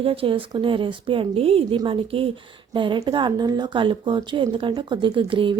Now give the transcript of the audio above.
చేసుకునే రెసిపీ అండి. ఇది మనకి డైరెక్ట్గా అన్నంలో కలుపుకోవచ్చు, ఎందుకంటే కొద్దిగా గ్రేవీ.